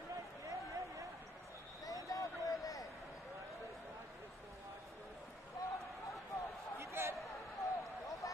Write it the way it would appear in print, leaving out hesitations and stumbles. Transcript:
Keep it.